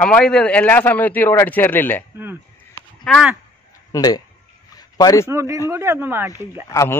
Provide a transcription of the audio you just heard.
അമ്മായി ഇത് എല്ലാ സമയത്തും ഈ റോഡ് അടിച്ചു തരലില്ലേ? ഉണ്ട്. മുടിയും കൂടി ഒന്ന് മാറ്റില്ല.